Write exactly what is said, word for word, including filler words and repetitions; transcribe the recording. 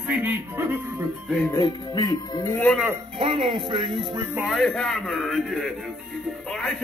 They make me wanna pummel things with my hammer, yes. I